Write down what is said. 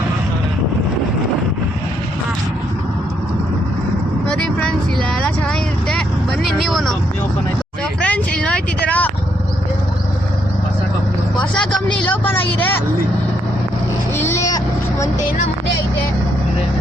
ನೋಡಿ ಫ್ರೆಂಡ್ಸ್, ಇಲ್ಲ ಎಲ್ಲ ಚೆನ್ನಾಗಿರುತ್ತೆ, ಬನ್ನಿ ನೀವು. ಸೊ ಫ್ರೆಂಡ್ಸ್, ಇಲ್ಲಿ ನೋಡ್ತಿದ್ದೀರಾ, ಹೊಸ ಕಂಪ್ನಿ ಇಲ್ಲಿ ಓಪನ್ ಆಗಿದೆ. ಇಲ್ಲಿ ಮತ್ತೆ ಇನ್ನ ಮುಂದೆ ಐತೆ.